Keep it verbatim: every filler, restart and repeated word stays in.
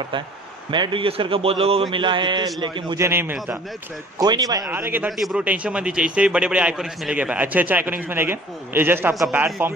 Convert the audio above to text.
करता है। मैं यूज करके बहुत लोगों को मिला है, लेकिन मुझे नहीं मिलता। कोई नहीं भाई, आ रहे thirty bro, tension मत लीजिए, इससे भी बड़े बड़े आइकॉनिक्स मिलेंगे भाई, अच्छे अच्छे आइकॉनिक्स मिलेंगे। ये जस्ट आपका बैड फॉर्म।